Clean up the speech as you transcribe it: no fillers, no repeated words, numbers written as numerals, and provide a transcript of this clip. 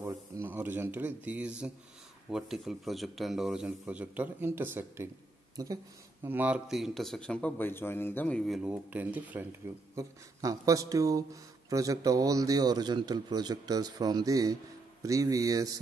Horizontally, these vertical projector and horizontal projector intersecting. Okay, mark the intersection by joining them, you will obtain the front view. Okay, now first you project all the horizontal projectors from the previous.